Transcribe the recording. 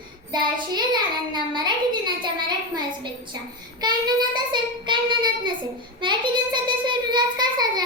शिलेदारांना मराठी दिनाच्या मराठमोळ्या शुभेच्छा. काही मनात असेल, काही मनात नसेल, मराठी दिन 27 फेब्रुवारीलाच का साजरा?